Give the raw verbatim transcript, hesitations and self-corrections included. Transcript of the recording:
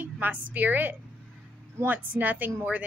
My spirit wants nothing more than